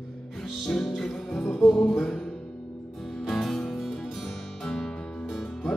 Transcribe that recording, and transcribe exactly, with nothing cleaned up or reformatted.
Said to the Navajo man.